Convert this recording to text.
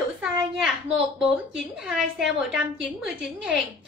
Đủ size nha, 1492 sale 199 ngàn.